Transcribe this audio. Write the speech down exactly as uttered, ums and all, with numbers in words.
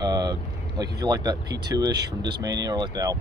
Uh, like if you like that P two-ish from Discmania or like the